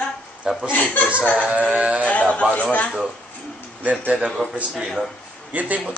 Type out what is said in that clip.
Tapos dito sa Davao naman to. Lente Davao Presquilon. Giti mo.